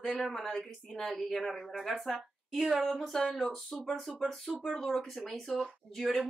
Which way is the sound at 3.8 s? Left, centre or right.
Centre.